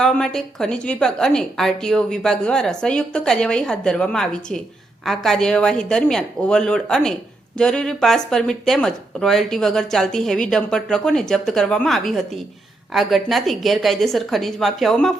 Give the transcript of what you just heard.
માટે ખનિજ વિભાગ અને આરટીઓ વિભાગ દ્વારા સંયુક્ત કાર્યવાહી હાથ ધરવામાં આવી છે. આ કાર્યવાહી દરમિયાન ઓવરલોડ અને જરૂરી પાસ પરમિટ તેમજ રોયલ્ટી વગર ચાલતી હેવી ડમ્પર ટ્રકોને જપ્ત કરવામાં આવી હતી. આ ઘટનાથી ગેરકાયદેસર ખનીજ માફિયાઓમાં